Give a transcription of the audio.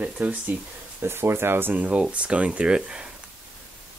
Bit toasty with 4,000 volts going through it.